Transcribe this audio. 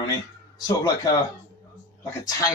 Sort of like a tango.